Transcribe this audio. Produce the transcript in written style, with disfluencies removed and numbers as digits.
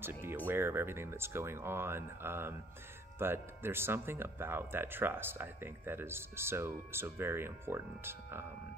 To be aware of everything that's going on. But there's something about that trust, I think, that is so, so very important.